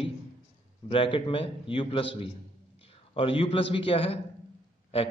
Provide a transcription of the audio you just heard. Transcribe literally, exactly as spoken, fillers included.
Bracket में u plus we, और u plus we क्या है?